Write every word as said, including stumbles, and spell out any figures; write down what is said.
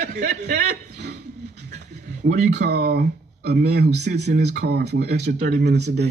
What do you call a man who sits in his car for an extra thirty minutes a day?